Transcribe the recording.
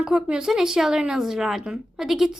Korkmuyorsan eşyalarını hazırlardın. Hadi git.